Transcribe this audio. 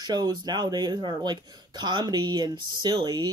Shows nowadays are, like, comedy and silly.